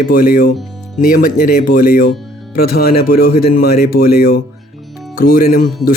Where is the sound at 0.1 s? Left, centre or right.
Left.